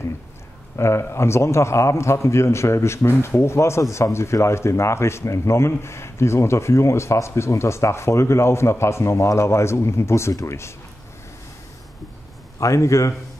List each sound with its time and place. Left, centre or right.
0.7 s a man's voice: left
12.5 s a man's voice: left